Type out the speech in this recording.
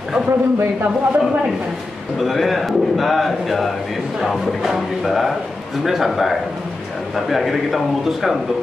Oh, program bayi tabung atau gimana gimana? Sebenarnya kita jalanin selama pernikahan kita sebenarnya santai, ya, tapi akhirnya kita memutuskan untuk